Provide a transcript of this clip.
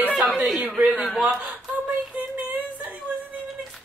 Something you really want. Oh my goodness, I wasn't even.